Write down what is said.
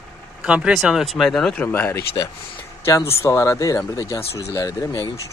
Kompressiyanı ölçməkdən ötürü mühərrikdə gənc ustalara deyirəm, bir də gənc sürücülərə deyirəm, yəqin ki,